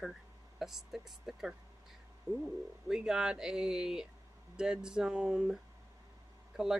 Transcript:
A sticker. Ooh, we got a Dead Zone collection.